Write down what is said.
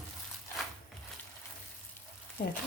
Evet.